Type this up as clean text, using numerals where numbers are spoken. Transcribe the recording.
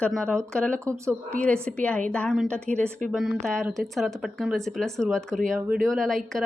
करणार आहोत. करायला खूप सोपी रेसिपी आहे. 10 मिनिटात ही रेसिपी बनवून तयार होते. चला तर पटकन रेसिपीला सुरुवात करूया. व्हिडिओला लाईक करा.